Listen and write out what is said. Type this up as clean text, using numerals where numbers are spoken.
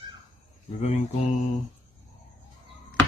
Gagawin kong.